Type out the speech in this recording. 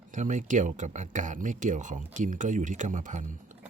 ถ้าไม่เกี่ยวกับอากาศไม่เกี่ยวของกินก็อยู่ที่กรรมพันธุ์